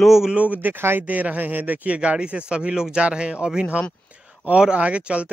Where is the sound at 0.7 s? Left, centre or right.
Right.